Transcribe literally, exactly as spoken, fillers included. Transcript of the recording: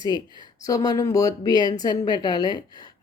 So మనం both బిఎన్స్ అని పెట్టాలి.